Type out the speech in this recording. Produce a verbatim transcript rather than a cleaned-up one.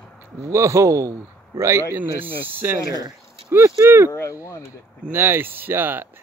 Whoa, right, in, the, Right in the center. center. Woohoo! Where I wanted it to go. Nice shot.